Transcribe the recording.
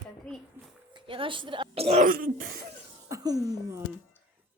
Kanka yanaştır.